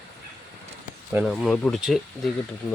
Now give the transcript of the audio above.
പിന്നെ നമ്മൾ പിടിച്ച് ഇതിൽ ഇട്ടിട്ടുണ്ട്.